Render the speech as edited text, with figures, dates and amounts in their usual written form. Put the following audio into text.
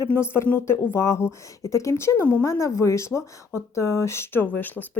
Звернути увагу. І таким чином у мене вийшло, от що вийшло.